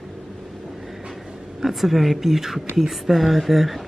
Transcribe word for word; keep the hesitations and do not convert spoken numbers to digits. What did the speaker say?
That's a very beautiful piece there, the